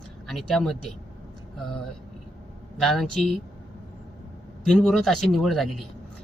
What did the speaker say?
आणि त्यामध्ये दादांची बिनविरोध अशी निवड झालेली आहे.